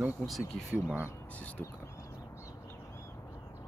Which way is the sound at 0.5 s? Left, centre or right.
Centre.